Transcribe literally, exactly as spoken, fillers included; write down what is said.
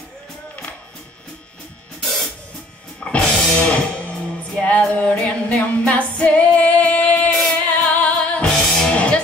Gathered in their masses.